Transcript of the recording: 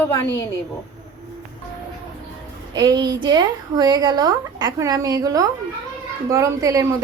বানিয়ে নেব। এই যে হয়ে গেল। এখন আমি এগুলো গরম তেলের মধ্যে।